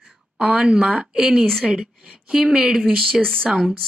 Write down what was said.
On any side. He made vicious sounds.